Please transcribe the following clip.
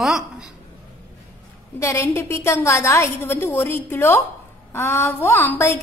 இந்த 2 பீக்கங்காய் தான். இது வந்து 1 கிலோ 50.